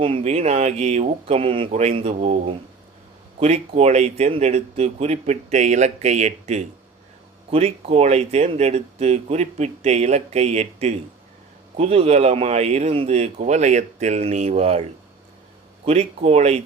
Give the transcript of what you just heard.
வீணாகி ஊக்கமும் குறைந்து போகும். குறிக்கோளை தேர்ந்தெடுத்து குறிப்பிட்ட இலக்கை எட்டு. குறிக்கோளை தேர்ந்தெடுத்து குறிப்பிட்ட இலக்கை எட்டு. குதூகலமாயிருந்து குவலயத்தில் நீ வாழ். குறிக்கோளை.